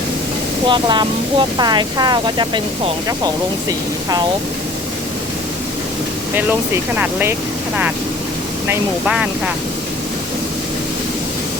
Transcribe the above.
พวกลำพวกปลายข้าวก็จะเป็นของเจ้าของโรงสีเขา เป็นโรงสีขนาดเล็กขนาด ในหมู่บ้านค่ะ